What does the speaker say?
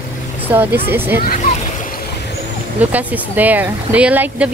So this is it. Lucas is there. Do you like the